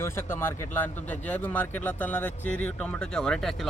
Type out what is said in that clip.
येऊ शकता मार्केटला आणि तुमच्या ज्या बी मार्केटला चालणाऱ्या चेरी टोमॅटोच्या व्हरायटी असतील.